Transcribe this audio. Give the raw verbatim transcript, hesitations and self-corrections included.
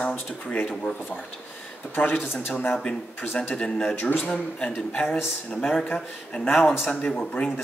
To create a work of art. The project has until now been presented in uh, Jerusalem and in Paris, in America, and now on Sunday we're bringing this